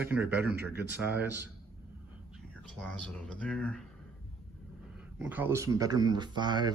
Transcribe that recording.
Secondary bedrooms are a good size. Your closet over there. We'll call this one bedroom number 5.